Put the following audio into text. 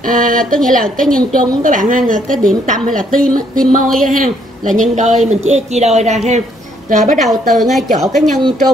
Có nghĩa là cái nhân trung các bạn ha, cái điểm tâm hay là tim môi ha, là nhân đôi, mình chia đôi ra ha. Rồi bắt đầu từ ngay chỗ cái nhân trung.